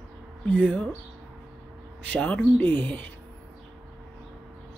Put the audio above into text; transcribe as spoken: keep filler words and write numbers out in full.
Yeah. Shot him dead.